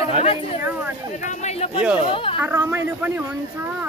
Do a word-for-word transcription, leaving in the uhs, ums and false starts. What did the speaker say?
यो रमाइलो पनि हुन्छ।